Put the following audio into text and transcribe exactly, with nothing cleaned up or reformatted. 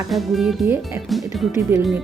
আটা গুঁড়িয়ে দিয়ে এখন এটা রুটি বেলে নেব।